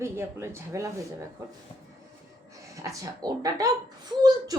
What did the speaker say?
ইয়া করলে ঝামেলা হয়ে যাবে এখন। আচ্ছা, ওড়নাটা ফুল।